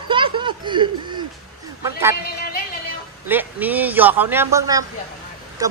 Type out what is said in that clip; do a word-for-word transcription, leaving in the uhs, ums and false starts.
มันกัด เร็วเร็วเร็ว เละนี่หยอกเขาเนี่ยเบิ้งน้ำ